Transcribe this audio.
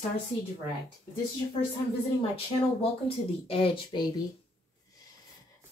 Starseed Direct. If this is your first time visiting my channel, welcome to the Edge, baby.